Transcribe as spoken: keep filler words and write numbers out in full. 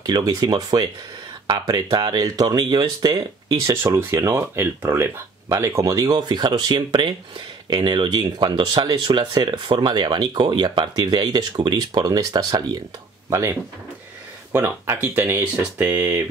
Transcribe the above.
Aquí lo que hicimos fue apretar el tornillo este y se solucionó el problema, ¿vale? Como digo, fijaros siempre en el hollín. Cuando sale suele hacer forma de abanico y a partir de ahí descubrís por dónde está saliendo, ¿vale? Bueno, aquí tenéis este